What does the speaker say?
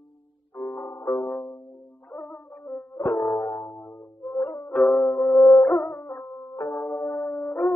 (no speech)